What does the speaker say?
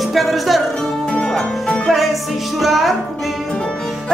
As pedras da rua parecem chorar comigo.